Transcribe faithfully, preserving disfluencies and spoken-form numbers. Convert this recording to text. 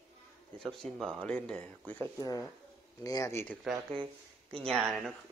Thì shop xin mở lên để quý khách nghe. Thì thực ra cái cái nhà này nó.